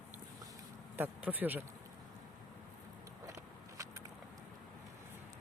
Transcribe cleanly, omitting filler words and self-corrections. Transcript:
Так, Profusion.